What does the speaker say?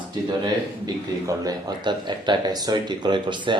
5টি দরে বিক্রি করলে, অর্থাৎ 1 টাকায় 6টি ক্রয় করছে।